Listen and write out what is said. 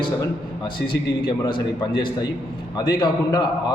7 ఆ CCTV cameras అనేవి పనిచేస్తాయి. అదే కాకుండా.